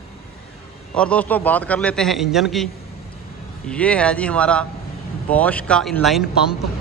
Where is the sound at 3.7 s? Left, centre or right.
Centre.